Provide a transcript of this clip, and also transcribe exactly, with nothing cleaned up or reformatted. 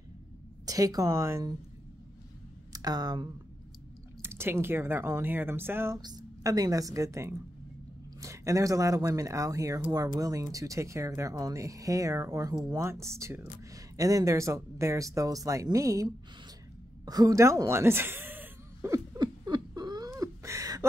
take on um, taking care of their own hair themselves, I think that's a good thing. And there's a lot of women out here who are willing to take care of their own hair or who wants to. And then there's a, there's those like me who don't want to.